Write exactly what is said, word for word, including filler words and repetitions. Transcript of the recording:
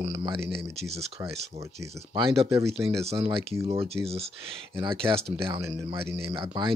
In the mighty name of Jesus Christ, Lord Jesus. Bind up everything that's unlike you, Lord Jesus, and I cast them down in the mighty name. I bind.